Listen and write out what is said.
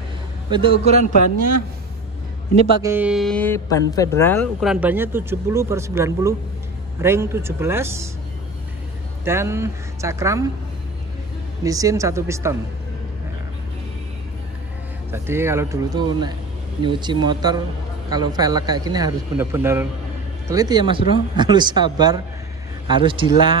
Untuk ukuran bannya ini pakai ban federal, ukuran bannya 70/90, ring 17, dan cakram Nissin 1 piston. Jadi kalau dulu tuh nek nyuci motor kalau velg kayak gini harus benar-benar teliti ya Mas Bro, harus sabar, harus dilap.